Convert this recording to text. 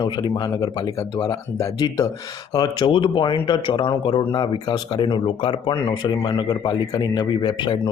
નવસારી મહાનગરપાલિકા દ્વારા અંદાજિત 14.94 કરોડના વિકાસ કાર્યનું લોકાર્પણ. નવસારી મહાનગરપાલિકાની નવી વેબસાઇટનું.